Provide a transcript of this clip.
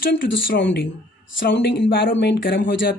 To the surrounding environment गर्म हो जाता।